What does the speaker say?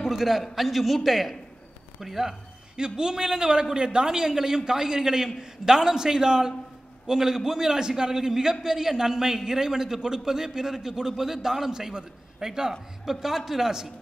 கொடுக்குறார், 5 மூட்டையை. புரியுதா? இது பூமியிலிருந்து வரக்கூடிய தானியங்களையும் காய்கறிகளையும் தானம் செய்தால் உங்களுக்கு பூமி ராசிக்காரர்களுக்கு மிகப்பெரிய நன்மை. இறைவனுக்கு கொடுப்பது, பிறருக்கு கொடுப்பது, தானம் செய்வது. ரைட்டா? இப்போ காற்று ராசி.